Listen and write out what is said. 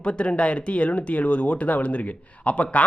32,770 ஓட்டு தான் விழுந்திருக்கு. அப்போ.